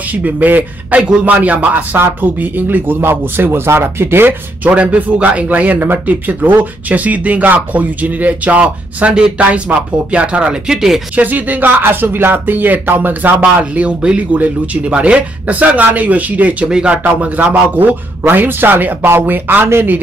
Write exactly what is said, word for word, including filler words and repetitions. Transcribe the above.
ရှိပေမဲ့ အဲ့ဂိုးသမားနေရာမှာအစားထိုးပြီး အင်္ဂလိပ်ဂိုးသမားကိုစိတ်ဝင်စားတာဖြစ်တယ်။ Jordan Pickford ကအင်္ဂလန်ရဲ့နံပါတ်တစ်ဖြစ်လို့ Chelsea အသင်းကခေါ်ယူခြင်းနေတဲ့အကြောင်း Sunday Times မှာဖော်ပြထားတာလည်းဖြစ်တယ်။ Chelsea အသင်းက Aston Villa အသင်းရဲ့တောင်ပံကစားသမား Leon Bailey ကိုလည်းလိုချင်နေပါတယ်။နှစ်ဆယ့်ငါးနှစ်ရွယ်ရှိတဲ့ Jamaica တောင်ပံကစားသမားကို Raheem Sterling အပါအဝင်အားနည်းနေ